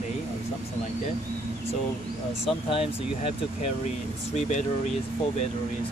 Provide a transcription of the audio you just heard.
Or something like that. So sometimes you have to carry 3 batteries, 4 batteries.